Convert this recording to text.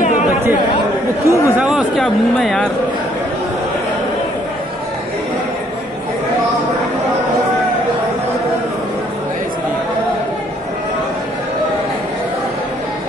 बच्चे वो क्यों घुसा हुआ उसके मुंह में यार।